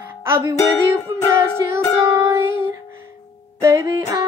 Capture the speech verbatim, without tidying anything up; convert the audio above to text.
I'll be with you from dusk till dawn. Baby, I'm.